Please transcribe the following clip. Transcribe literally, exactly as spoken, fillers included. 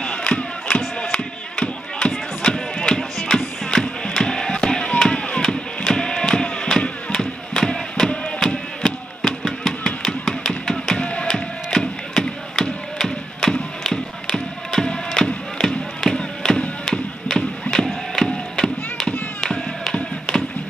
今年の J リーグを熱くサポートいたします。